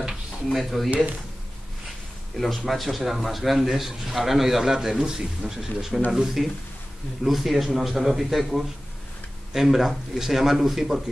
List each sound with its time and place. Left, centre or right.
0.1 s a sound: centre
0.8 s speech: right
2.3 s a man's voice: centre